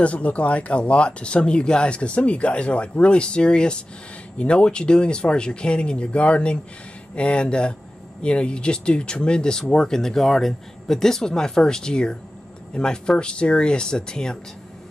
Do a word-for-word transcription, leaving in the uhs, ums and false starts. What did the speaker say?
Doesn't look like a lot to some of you guys, because some of you guys are like really serious. You know what you're doing as far as your canning and your gardening, and uh, you know, you just do tremendous work in the garden. But this was my first year and my first serious attempt.